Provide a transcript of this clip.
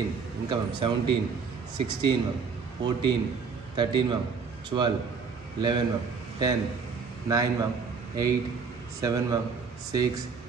ఇంకా ma'am 17, 16 ma'am, 14, 13 ma'am, 12, 11 ma'am, 10, 9 ma'am, 8, 7 ma'am, 6.